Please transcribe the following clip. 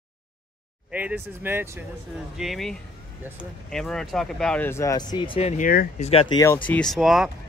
Hey, this is Mitch and this is Jamie. Yes, sir. And we're going to talk about his C10 here. He's got the LT swap.